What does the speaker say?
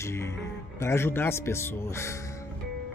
Para ajudar as pessoas.